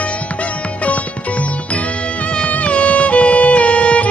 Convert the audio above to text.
(no speech)